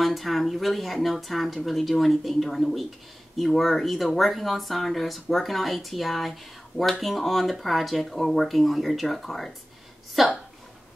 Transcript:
One time, you really had no time to really do anything during the week. You were either working on Saunders, working on ATI, working on the project, or working on your drug cards. So